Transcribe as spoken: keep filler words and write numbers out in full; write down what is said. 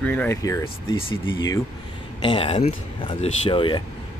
Screen right here, it's D C D U, and I'll just show you.